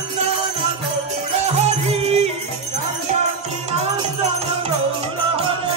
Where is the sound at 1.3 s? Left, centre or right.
Centre.